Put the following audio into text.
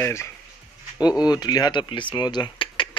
Oh, tulihata place moja.